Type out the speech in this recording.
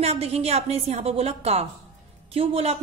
में आप देखेंगे आपने इस यहाँ पर बोला का, क्यों बोला आपने?